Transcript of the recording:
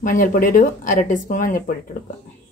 മഞ്ഞൾപ്പൊടി ഒരു അര ടീസ്പൂൺ മഞ്ഞൾപ്പൊടി ഇട്ട് കൊടുക്കുക.